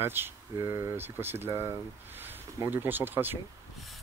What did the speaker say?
Match. C'est quoi? C'est de la manque de concentration?